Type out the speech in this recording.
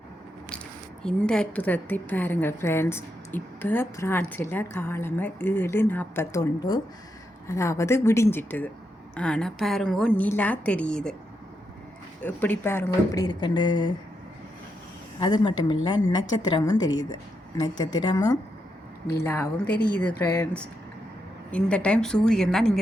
இந்த அற்புதத்தை பாருங்கள் ஃப்ரெண்ட்ஸ். இப்போ பிரான்ஸில் காலமை 7:41, அதாவது விடிஞ்சிட்டுது. ஆனால் பாருங்கோ, நிலா தெரியுது. எப்படி பாருங்க, எப்படி இருக்குண்டு. அது மட்டும் இல்லை, நட்சத்திரமும் தெரியுது. நட்சத்திரமும் நிலாவும் தெரியுது ஃப்ரெண்ட்ஸ். இந்த டைம் சூரியன் தான் இங்கே.